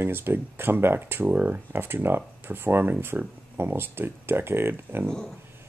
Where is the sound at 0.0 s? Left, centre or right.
Right.